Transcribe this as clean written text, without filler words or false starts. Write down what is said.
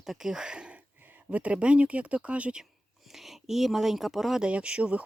Таких витребеньок, як то кажуть. І маленька порада, якщо ви